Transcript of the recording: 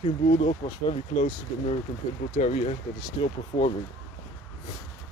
Bulldog was very close to the American Pit Bull Terrier that is still performing.